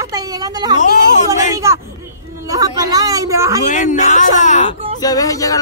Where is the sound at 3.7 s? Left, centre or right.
Left.